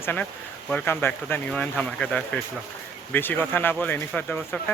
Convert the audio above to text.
Channel, welcome back to the new and ধামাকাদার fresh vlog. বেশি কথা না বলে any further.